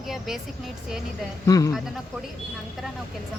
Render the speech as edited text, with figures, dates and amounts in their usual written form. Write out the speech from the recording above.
Basic needs ಏನಿದೆ ಅದನ್ನ ಕೊಡಿ, ನಂತರ ನಾವು ಕೆಲಸ.